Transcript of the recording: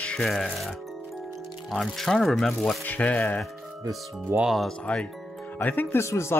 Chair. I'm trying to remember what chair this was. I think this was